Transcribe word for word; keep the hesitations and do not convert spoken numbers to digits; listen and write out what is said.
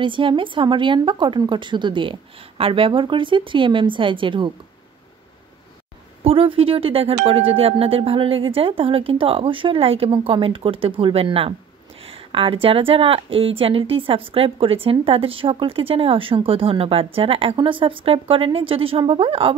করেছি আমি সামারিয়ান বা কটন কট সুতো দিয়ে, আর ব্যবহার করেছি three M M সাইজের হুক। পুরো ভিডিওটি দেখার পরে যদি আপনাদের ভালো লেগে যায় তাহলে কিন্তু অবশ্যই লাইক এবং কমেন্ট করতে ভুলবেন না। আর যারা যারা এই চ্যানেলটি সাবস্ক্রাইব করেছেন তাদের সকলকে জানাই অসংখ্য ধন্যবাদ। যারা এখনও সাবস্ক্রাইব করেননি, যদি সম্ভব হয়।